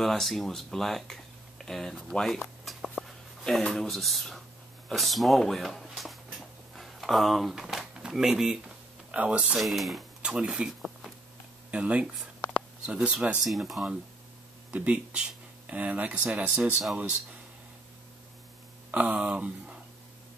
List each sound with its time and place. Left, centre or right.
0.0 s speech: centre
4.8 s a sound: centre
9.1 s speech: right
9.6 s speech: centre
10.2 s speech: centre
11.7 s speech: centre
13.4 s speech: centre
14.7 s speech: centre
19.0 s speech: centre